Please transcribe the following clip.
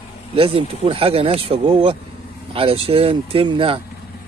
لازم تكون حاجة ناشفة جوه علشان تمنع.